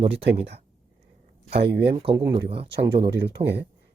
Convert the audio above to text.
놀이터입니다. IUM 건국놀이와 창조놀이를 통해